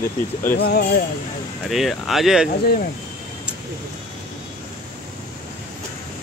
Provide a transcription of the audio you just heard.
पीछे। अरे अरे आ जाइए, आ जाइए मैम।